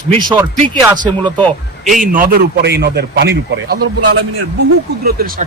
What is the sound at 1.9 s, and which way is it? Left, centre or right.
A man's voice, right.